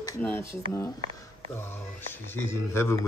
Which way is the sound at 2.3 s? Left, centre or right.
Centre.